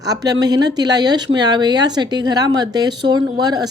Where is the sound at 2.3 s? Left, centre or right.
Right.